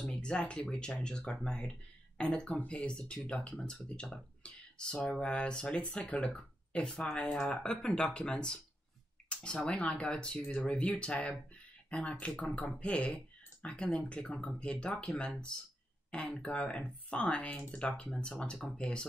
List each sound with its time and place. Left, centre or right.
0.0 s speech: centre